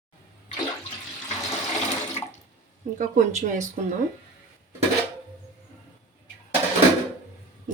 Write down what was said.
ఇంకా కొంచెం వేసుకుందాం.